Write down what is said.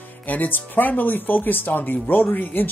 And it's primarily focused on the rotary engine.